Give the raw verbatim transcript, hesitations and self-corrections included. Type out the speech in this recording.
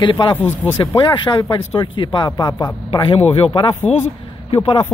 Aquele parafuso que você põe a chave para extorquir, para remover o parafuso, e o parafuso